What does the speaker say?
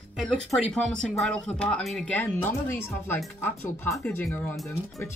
It looks pretty promising right off the bat. I mean, again, none of these have like actual packaging around them, which